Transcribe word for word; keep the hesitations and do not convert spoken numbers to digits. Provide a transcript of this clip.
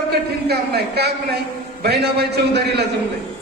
कठीण काम नाही. का नाही? बहिणाबाई चौधरीला जमलंय.